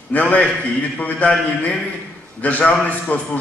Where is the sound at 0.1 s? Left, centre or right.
Left.